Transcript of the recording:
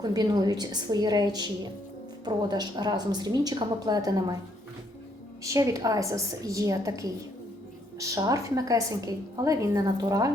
Комбінують свої речі в продаж разом з ремінчиками плетеними. Ще від ASOS є такий шарф м'якесенький, але він не натуральний.